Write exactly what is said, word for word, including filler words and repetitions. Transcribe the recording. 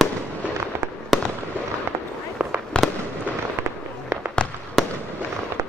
Eins.